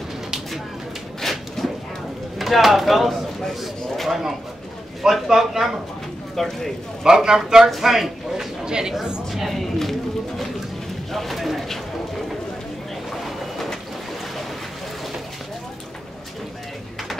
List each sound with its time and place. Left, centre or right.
1.2 s a sound: centre
2.3 s speech: centre
3.9 s a sound: centre
5.0 s speech: centre
6.3 s speech: centre
7.1 s speech: centre
8.6 s speech: centre
9.5 s run: centre
11.1 s pigeon: centre
13.1 s vehicle: centre